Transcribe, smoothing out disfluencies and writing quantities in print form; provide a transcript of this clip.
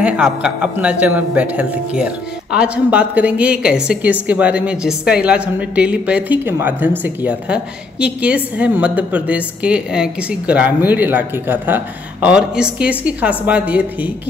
है आपका अपना channel wait health care. आज हम बात करेंगे एक ऐसे केस के बारे में जिसका इलाज हमने टेलीपैथी के माध्यम से किया था। ये केस है मध्य प्रदेश के किसी ग्रामीण इलाके का था और इस केस की खास बात ये थी कि